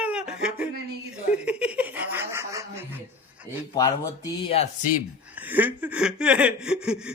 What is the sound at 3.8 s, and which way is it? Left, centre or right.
Speech, centre.